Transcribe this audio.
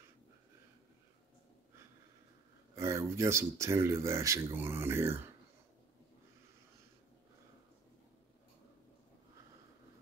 All right, we've got some tentative action going on here.